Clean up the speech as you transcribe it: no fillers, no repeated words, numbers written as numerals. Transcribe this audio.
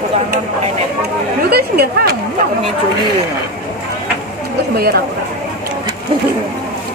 Kangen enek kuwi. Lu kan sing nggak kangen. Ngiculi. Terus bayar apa?